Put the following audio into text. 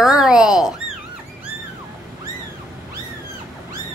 Girl.